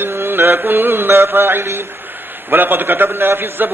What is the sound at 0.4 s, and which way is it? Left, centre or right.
A man's voice, right.